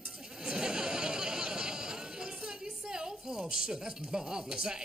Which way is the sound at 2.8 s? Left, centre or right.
Right.